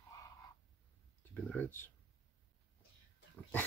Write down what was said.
Тебе нравится?